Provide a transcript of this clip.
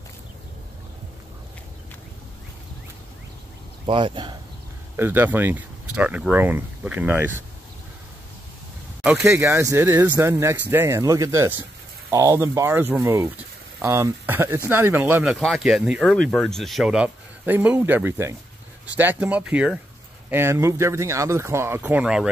But it's definitely starting to grow and looking nice. Okay, guys, it is the next day, and look at this. All the bars were moved. It's not even 11 o'clock yet, and the early birds that showed up, they moved everything. Stacked them up here and moved everything out of the corner already.